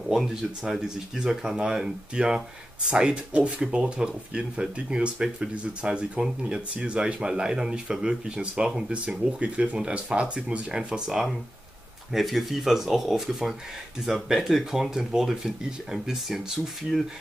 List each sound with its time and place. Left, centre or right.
0.1 s speech: centre
9.4 s speech: right; by 17.0 s centre